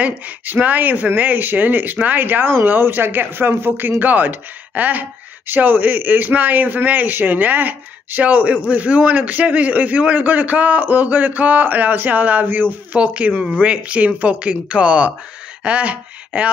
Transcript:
It's my information, it's my downloads I get from fucking God, eh? So it's my information, eh? So if you want to go to court, we'll go to court, and I'll have you fucking ripped in fucking court, eh?